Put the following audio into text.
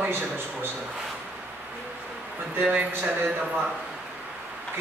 Semes Koht. Pwe dehme kasalehda pwe